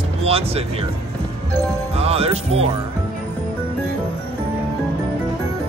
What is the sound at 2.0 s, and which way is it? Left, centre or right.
Music, centre.